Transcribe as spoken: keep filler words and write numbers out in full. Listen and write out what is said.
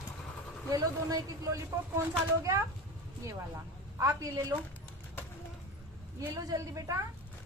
ये लो दोनों एक एक लॉलीपॉप। कौन सा लोगे आप? ये वाला। आप ये ले लो, ये लो जल्दी बेटा।